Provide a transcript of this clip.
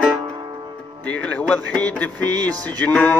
ديغ الهوى ضحيت في سجنو.